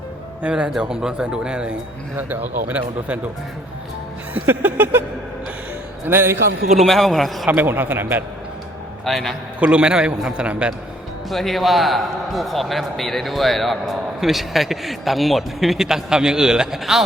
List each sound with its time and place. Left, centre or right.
0.4 s a man's voice: centre
2.1 s a man's voice: right
4.4 s a man's voice: right
6.1 s a man's voice: right
6.7 s a man's voice: centre
7.5 s a man's voice: right
9.0 s a man's voice: centre
9.6 s a man's voice: centre
11.3 s a man's voice: centre